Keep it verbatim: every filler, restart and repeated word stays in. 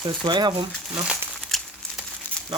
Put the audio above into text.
สวยๆครับผมเนาะ